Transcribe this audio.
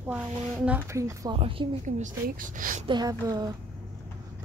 Flower, not pink flower. I keep making mistakes. They have a.